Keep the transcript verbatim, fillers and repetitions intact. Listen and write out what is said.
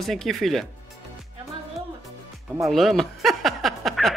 Aqui, filha. É uma lama. É uma lama.